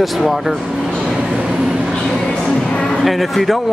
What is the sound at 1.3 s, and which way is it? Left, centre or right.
Vehicle, centre.